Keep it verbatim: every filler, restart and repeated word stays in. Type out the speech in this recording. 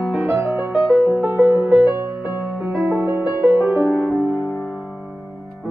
(no speech)